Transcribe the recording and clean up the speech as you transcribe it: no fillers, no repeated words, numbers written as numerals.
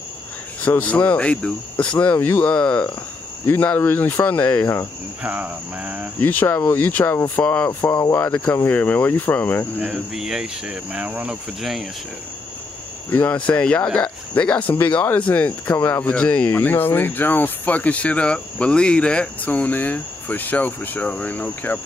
So Slim, they do. Slim, you not originally from the A, huh? Nah, man. You travel far, far and wide to come here, man. Where you from, man? Yeah, VA shit, man. Roanoke, Virginia shit. You know what I'm saying? Y'all they got some big artists coming out of Virginia. You know what I mean? Slick Jones fucking shit up. Believe that. Tune in. For sure, for sure. Ain't no cap.